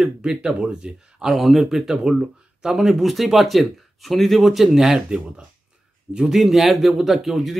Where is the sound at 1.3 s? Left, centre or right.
Centre.